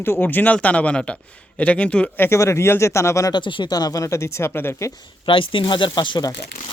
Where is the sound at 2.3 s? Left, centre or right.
Left.